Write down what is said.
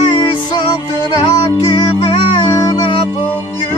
Something I've given up on you.